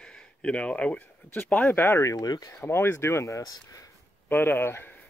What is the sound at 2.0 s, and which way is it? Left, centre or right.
Speech, left.